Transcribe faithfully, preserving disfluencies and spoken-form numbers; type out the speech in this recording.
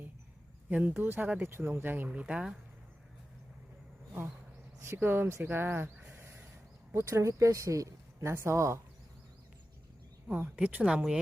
연두 사과대추 농장입니다. 어, 지금 제가 모처럼 햇볕이 나서 어, 대추나무에.